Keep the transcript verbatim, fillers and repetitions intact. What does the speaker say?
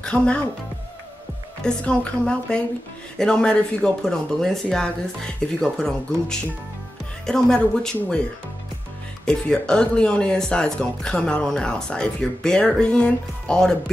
Come out. It's gonna come out, baby. It don't matter if you go put on Balenciagas, if you go put on Gucci. It don't matter what you wear. If you're ugly on the inside, it's gonna come out on the outside. If you're burying all the